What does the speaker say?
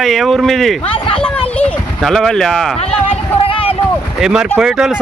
ఏ ఊరు మీది? నల్లవల్లి. నల్లవల్లి కూరగాయలు. మరి పోయేటోళ్ళు.